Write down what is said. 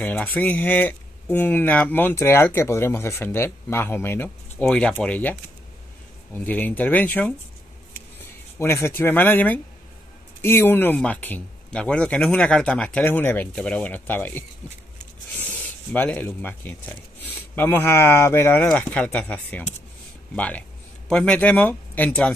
La Esfinge, una Montreal que podremos defender, más o menos, o irá por ella. Un Direct Intervention, un Effective Management y un Unmasking, ¿de acuerdo? Que no es una carta master, es un evento, pero bueno, estaba ahí. ¿Vale? El Unmasking está ahí. Vamos a ver ahora las cartas de acción. Vale, pues metemos en